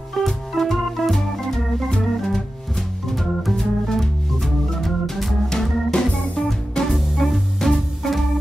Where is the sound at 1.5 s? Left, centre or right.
Centre.